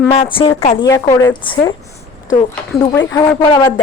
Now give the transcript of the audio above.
মাছের কালিয়া করেছে। তো দুপুরে খাওয়ার পর আবার।